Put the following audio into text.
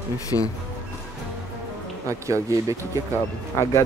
Enfim. Aqui, ó, Gabe, aqui que é cabo.